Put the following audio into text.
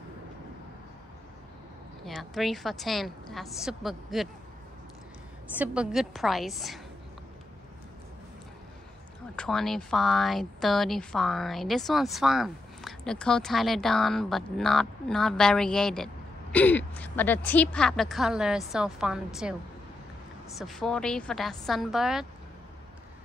Yeah, 3 for 10. That's super good. Super good price. 25, 35. This one's fun. The cotyledon, but not variegated. But the tip have the color so fun too. So 40 for that sunbird.